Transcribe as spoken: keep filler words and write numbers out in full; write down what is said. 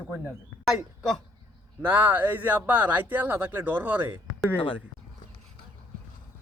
কই না যে। ক। না, এই যে আব্বা, রাইতে আল্লাহ থাকলে ডর হরে। আমার কি?